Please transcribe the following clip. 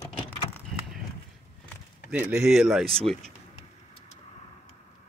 Bentley headlight switch.